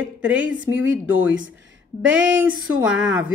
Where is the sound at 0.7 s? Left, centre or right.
Centre.